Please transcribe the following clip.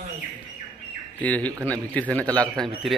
ᱛᱤᱨᱮ ᱦᱩᱭᱩᱜ ᱠᱟᱱᱟ, ᱵᱷᱤᱛᱤᱨ ᱥᱮᱱ ᱪᱟᱞᱟᱣ ᱠᱟᱛᱮ ᱵᱷᱤᱛᱤᱨ ᱨᱮ᱾